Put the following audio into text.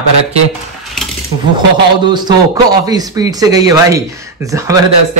पर रख के, वाह दोस्तों काफी स्पीड से गई है भाई, जबरदस्त।